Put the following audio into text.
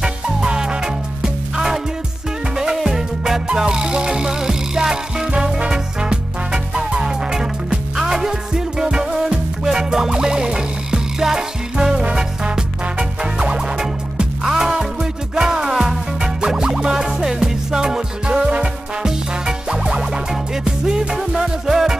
I ain't seen man with a woman that he loves. I ain't seen woman with a man that she loves. I pray to God that he might send me someone to love. It seems the man has hurt.